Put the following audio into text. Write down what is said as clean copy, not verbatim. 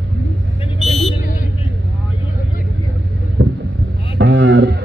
ᱟᱨ।